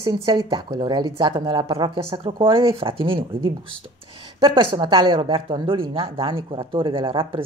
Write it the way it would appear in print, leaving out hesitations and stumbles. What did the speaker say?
Essenzialità, quello realizzato nella parrocchia Sacro Cuore dei Frati Minori di Busto. Per questo Natale Roberto Andolina, da anni curatore della rappresentazione